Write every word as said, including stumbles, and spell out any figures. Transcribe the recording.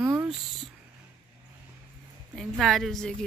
Tem vários aqui.